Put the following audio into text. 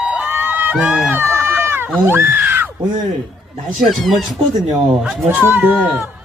네. 아유, 오늘 날씨가 정말 춥거든요. 정말 추운데.